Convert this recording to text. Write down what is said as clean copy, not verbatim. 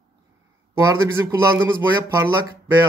Bu arada bizim kullandığımız boya parlak beyaz.